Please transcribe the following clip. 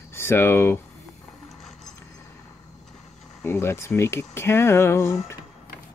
So let's make it count.